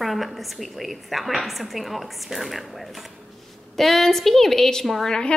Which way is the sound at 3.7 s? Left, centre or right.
Centre.